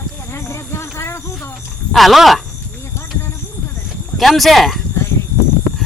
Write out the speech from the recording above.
હાલો, કેમ છે?